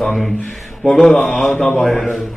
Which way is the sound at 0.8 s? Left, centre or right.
Centre.